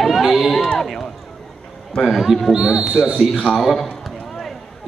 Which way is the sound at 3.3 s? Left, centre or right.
Centre.